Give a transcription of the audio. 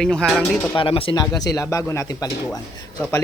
Yung harang dito para masinagan sila bago natin paliguan. So.